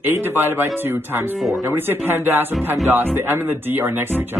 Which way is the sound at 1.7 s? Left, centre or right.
Right.